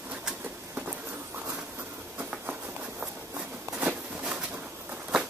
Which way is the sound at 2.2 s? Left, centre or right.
Right.